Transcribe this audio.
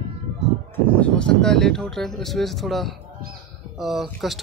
तो हो सकता है लेट हो ट्रेन, इस वजह से थोड़ा कष्ट।